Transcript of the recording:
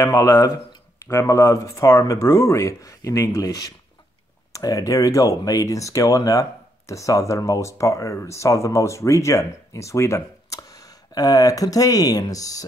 Remmarlöv Farm Brewery in English. There you go, made in Skåne, the southernmost region in Sweden. Contains